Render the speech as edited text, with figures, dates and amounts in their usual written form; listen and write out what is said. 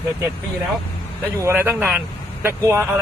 7 ปีแล้ว จะอยู่อะไรตั้งนาน จะกลัวอะไร